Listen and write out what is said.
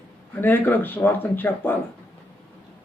అనేకులకు సువార్తను చెప్పాలి.